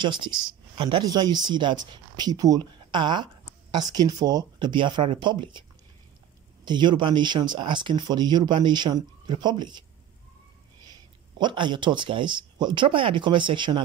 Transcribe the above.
Justice. And that is why you see that people are asking for the Biafra Republic. The Yoruba nations are asking for the Yoruba Nation Republic. What are your thoughts, guys? Well, drop by at the comment section.